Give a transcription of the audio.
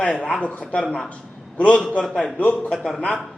રાગ ખતરનાક છે, ક્રોધ કરતા લોભ ખતરનાક.